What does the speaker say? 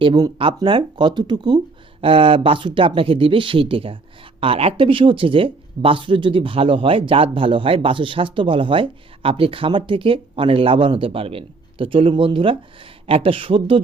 এবং আপনার কতটুকু বাছুরটা আপনাকে দিবে সেই টাকা। আর একটা বিষয় হচ্ছে যে বাছুরের যদি ভালো হয়, জাত ভালো হয়, বাছুর স্বাস্থ্য ভালো হয়, আপনি খামার থেকে অনেক লাভবান হতে পারবেন। তো চলুন বন্ধুরা, একটা সদ্য।